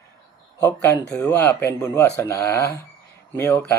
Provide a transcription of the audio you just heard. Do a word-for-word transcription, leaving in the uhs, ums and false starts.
พบกันถือว่าเป็นบุญวาสนา มีโอกาส